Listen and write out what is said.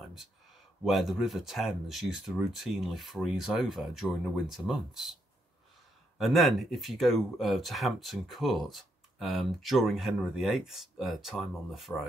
Where the River Thames used to routinely freeze over during the winter months. And then if you go to Hampton Court, during Henry VIII's time on the throne,